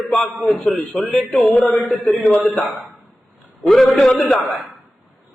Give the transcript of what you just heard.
எதிர்பார்க்குங்கன்னு சொல்லிட்டு ஊரை விட்டு திரும்பி வந்துட்டாங்க. ஊரை விட்டு வந்துட்டாங்க.